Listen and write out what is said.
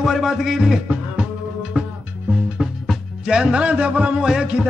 Waribatigi di. Cɛ nana tɛ fɔla mɔgɔ ye k'i.